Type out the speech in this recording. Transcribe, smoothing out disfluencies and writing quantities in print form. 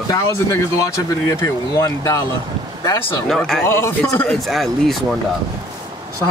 1,000 niggas to watch a video, they pay $1. That's a No, it's at least $1. So